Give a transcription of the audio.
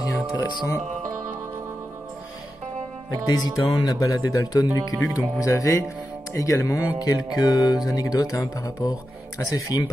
Intéressant. Avec Daisy Town, la balade des Dalton, Lucky Luke. Donc vous avez également quelques anecdotes, hein, par rapport à ces films.